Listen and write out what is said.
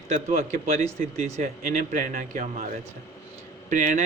તત્વ કે પરિસ્થિતિ છે એને પ્રેરણા કહેવામાં આવે છે. પ્રેરણા.